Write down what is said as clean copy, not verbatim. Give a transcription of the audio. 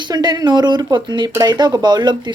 చూస్తుంటేనే నోరు ఊరిపోతుంది. ఇప్పుడైతే ఒక బౌల్లోకి.